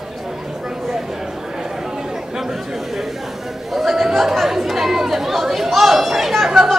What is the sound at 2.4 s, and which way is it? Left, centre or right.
Chatter, centre.